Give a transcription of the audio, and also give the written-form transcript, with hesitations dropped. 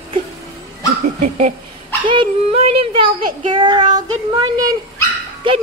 Good morning, Velvet Girl. Good morning. Good.